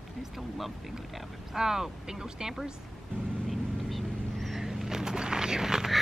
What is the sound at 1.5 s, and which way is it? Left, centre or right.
Speech, centre.